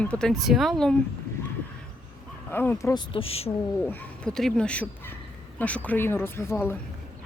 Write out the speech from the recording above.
Потенціалом. Просто що потрібно, щоб нашу країну розвивали.